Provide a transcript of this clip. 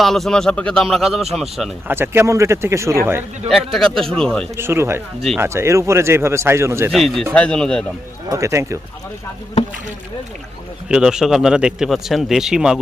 আলোচনা সাপেক্ষে দাম রাখা যাবে, সমস্যা নেই। আচ্ছা, কেমন রেটের থেকে শুরু হয়? 1 টাকাতে শুরু হয়। শুরু হয়? জি। আচ্ছা, এর উপরে যেভাবে সাইজ অনুযায়ী। জি জি, সাইজ অনুযায়ী দাম। ওকে, thank you. প্রিয় দর্শক, আপনারা দেখতে পাচ্ছেন দেশি মাগুর।